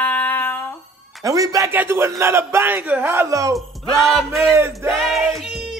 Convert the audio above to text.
And we back at you with another banger. Hello, Vlogmas Day.